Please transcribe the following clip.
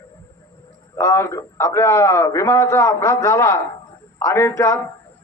आपल्या विमानाचा अपघात झाला आणि त्यात.